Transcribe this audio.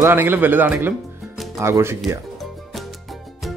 ചെറുതാണെങ്കിലും വലുതാണെങ്കിലും ആഘോഷിക്കുക.